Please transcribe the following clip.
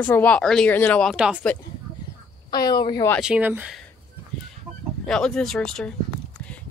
For a while earlier, and then I walked off, but I am over here watching them. Now look at this rooster.